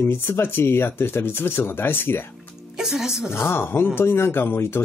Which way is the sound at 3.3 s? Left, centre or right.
Left.